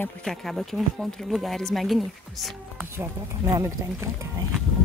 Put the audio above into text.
Porque acaba que eu encontro lugares magníficos. A gente vai pra cá. Meu amigo tá indo pra cá, hein?